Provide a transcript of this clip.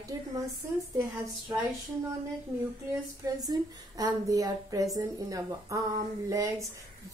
Muscles, they have striation on it, nucleus present, and they are present in our arm, legs.